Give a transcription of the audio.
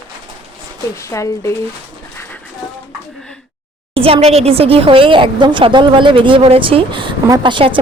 Special day. এই যে আমরা রেডি সেডি হয়ে একদম সদল বলে বেরিয়ে পড়েছি। আমার পাশে আছে।